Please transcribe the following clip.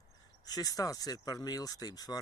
Šis stāsts ir par mīlestības.